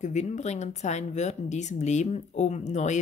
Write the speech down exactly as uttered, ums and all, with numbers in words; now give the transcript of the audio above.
gewinnbringend sein wird in diesem Leben, um neue